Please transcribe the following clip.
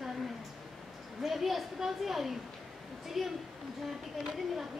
में है। मैं अभी अस्पताल से आ रही हूँ। चलिए हम पूजा आरती कर लेते हैं, मैं आपको।